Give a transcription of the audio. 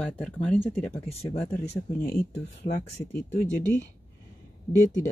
Butter. Kemarin saya tidak pakai shea butter di saya punya itu flaxseed itu, jadi dia tidak.